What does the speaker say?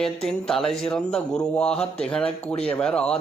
தலைசிறந்த குருவாக திகழக்கூடியவர்.